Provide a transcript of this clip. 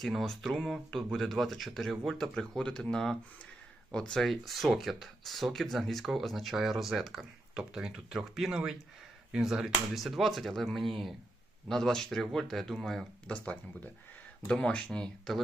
Струму тут буде 24 вольта приходити на оцей сокет. Сокет з англійського означає розетка. Тобто він тут трьохпіновий, він взагалі на 220, але мені на 24 вольта, я думаю, достатньо буде. Домашній телефон.